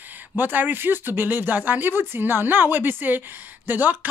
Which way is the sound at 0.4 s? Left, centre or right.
Right.